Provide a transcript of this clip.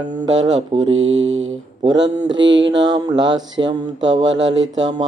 మండలపురే పురంధ్రీణాం లాస్యం తవ లలిత.